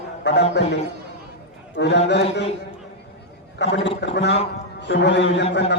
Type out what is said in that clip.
బడంపల్లి వీరందరికీ కమిటీ తరఫున శుభోదయ యువజన సంఘం.